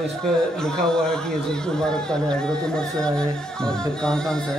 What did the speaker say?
इस पर लिखा हुआ है कि ये जुल्फ़ मुबारक पहले हज़रत उमर से आए और फिर कहाँ कहाँ से आए।